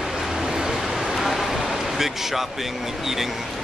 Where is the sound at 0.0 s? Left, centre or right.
Centre.